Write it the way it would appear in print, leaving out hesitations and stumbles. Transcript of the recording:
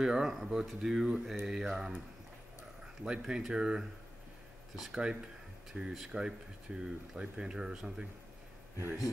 We are about to do a LightPainter to Skype to Skype to LightPainter or something. Anyways,